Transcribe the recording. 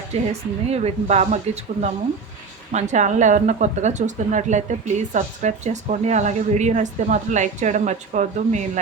చేసేసింది. వీటిని బాగా మగ్గించుకుందాము. మన ఛానల్ ఎవరైనా కొత్తగా చూస్తున్నట్లయితే ప్లీజ్ సబ్స్క్రైబ్ చేసుకోండి. అలాగే వీడియో నచ్చితే మాత్రం లైక్ చేయడం మర్చిపోవద్దు. మీ